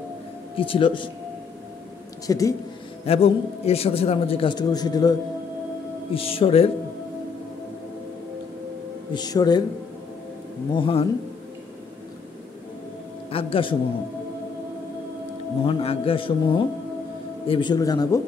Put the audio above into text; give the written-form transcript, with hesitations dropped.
কী ছিল সেটি, এবং এর সাথে সাথে আমরা যে কাজটি করব সেটি হলো ঈশ্বরের মহান আজ্ঞাসমূহ, মহান আজ্ঞাসমূহ, এই বিষয়গুলো জানাবো।